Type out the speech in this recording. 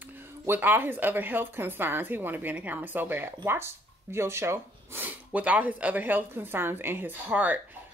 With all his other health concerns, he want to be in the camera so bad. Watch your show. With all his other health concerns and his heart.